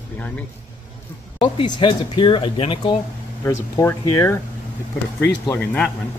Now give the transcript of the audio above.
Behind me. Both these heads appear identical. There's a port here. They put a freeze plug in that one.